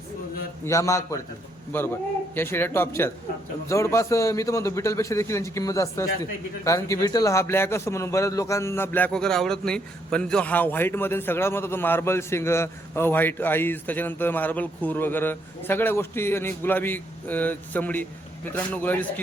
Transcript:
या महाग पडतील, बरोबर. या शेळ्या टॉपच्या आहेत. जवळपास मी तर म्हणतो बिटलपेक्षा देखील यांची किंमत जास्त असते, कारण की बिटल हा ब्लॅक असतो म्हणून बऱ्याच लोकांना ब्लॅक वगैरे आवडत नाही. पण जो हा व्हाईटमध्ये सगळ्यात महत्त्वाचं मार्बल शिंग, व्हाईट आईज, त्याच्यानंतर मार्बल खूर वगैरे सगळ्या गोष्टी आणि गुलाबी चमडी मित्रांनो, गुलाबी स्किन.